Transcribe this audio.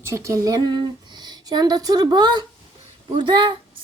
Çekelim. Şu anda turbo burada.